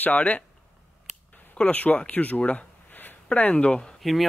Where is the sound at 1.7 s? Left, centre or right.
Left.